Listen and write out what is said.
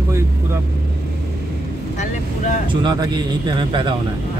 कोई पूरा पहले पूरा चुना था कि यहीं पे हमें पैदा होना है।